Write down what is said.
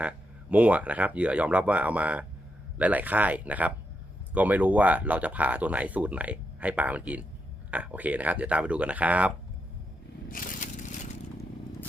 มั่วนะครับเหยื่อยอมรับว่าเอามา หลาย ๆ ค่ายนะครับ ก็ไม่รู้ว่าเราจะผ่าตัวไหนสูตรไหนให้ปลามันกินอ่ะโอเคนะครับ เดี๋ยวตามไปดูกันนะครับ